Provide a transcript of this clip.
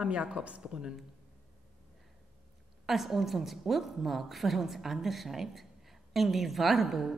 Am Jakobsbrunnen. As ons ons oopmaak vir ons andersheid en die warboel.